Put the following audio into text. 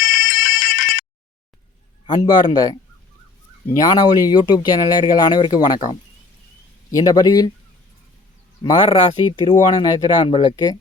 அன்பார்ந்த ஞான ஒளி யூடியூப் சேனலர்கள் அனைவருக்கும் வணக்கம். இந்த பதிவில் மகர ராசி திருவோண நட்சத்திர அன்பர்களுக்கு.